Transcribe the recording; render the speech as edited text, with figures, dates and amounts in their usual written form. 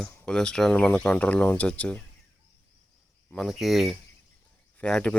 కొలెస్ట్రాల్ని మనం కంట్రోల్లో ఉంచవచ్చు. మనకి ఫ్యాట్.